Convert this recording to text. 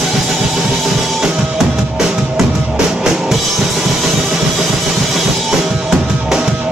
(no speech)